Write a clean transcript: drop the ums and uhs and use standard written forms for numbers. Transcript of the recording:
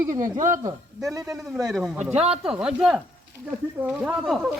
যা তো। Daily daily তোমরা এরকম বলো। যা তো, যা। যাচ্ছি তো। যা তো।